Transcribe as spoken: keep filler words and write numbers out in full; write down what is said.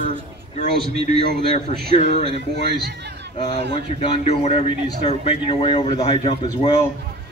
Girls need to be over there for sure, and the boys, uh, once you're done doing whatever you need to start making your way over to the high jump as well.